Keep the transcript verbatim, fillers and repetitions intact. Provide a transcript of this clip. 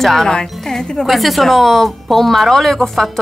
Eh, tipo Queste sono pomarole che ho fatto.